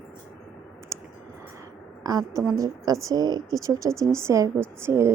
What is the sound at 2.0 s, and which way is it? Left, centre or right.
A woman's voice, centre.